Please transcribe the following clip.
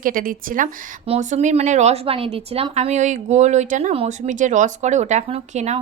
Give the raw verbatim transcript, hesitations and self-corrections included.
কেটে দিচ্ছিলাম, মৌসুমির মানে রস বানিয়ে দিচ্ছিলাম। আমি ওই গোল ওইটা না, মৌসুমির যে রস করে ওটা এখনও কেনা।